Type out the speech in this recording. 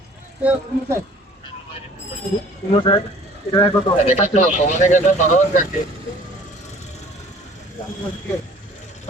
এটা কত?